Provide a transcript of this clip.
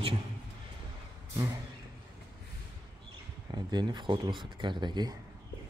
Отдельный вход выход кардагӣ.